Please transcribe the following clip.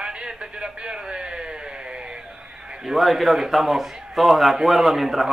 Igual creo que estamos todos de acuerdo mientras